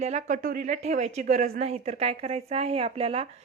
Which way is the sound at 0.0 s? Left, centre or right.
Right.